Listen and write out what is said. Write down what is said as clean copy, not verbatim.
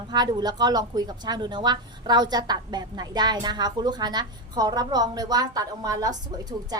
ผ้าดูแล้วก็ลองคุยกับช่างดูนะว่า เราจะตัดแบบไหนได้นะคะ คุณลูกค้านะ ขอรับรองเลยว่าตัดออกมาแล้วสวยถูกใจ